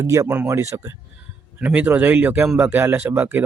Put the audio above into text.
જગ્યા પણ મળી શકે. અને મિત્રો, જોઈ લ્યો કેમ બાકી હાલે છે બાકી.